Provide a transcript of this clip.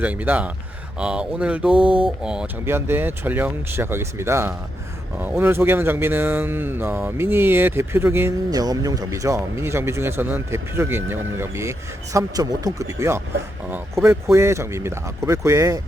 장입니다. 오늘도 장비 한 대 촬영 시작하겠습니다. 오늘 소개하는 장비는 미니의 대표적인 영업용 장비죠. 미니 장비 중에서는 대표적인 영업용 장비 3.5톤급이고요. 코벨코의 장비입니다. 코벨코의